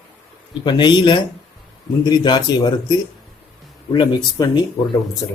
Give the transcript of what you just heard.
இப்போ நெய்யில் முந்திரி திராட்சையை வறுத்து உள்ளே மிக்ஸ் பண்ணி உருண்டை பிடிச்சிடலாம்.